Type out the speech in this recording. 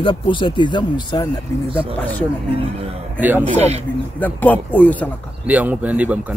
Eza posa te, eza mosala na bino, eza passion na bino, eza mosala na bino, eza cope oyo osalaka. Nde yango mpena nde bamokanda.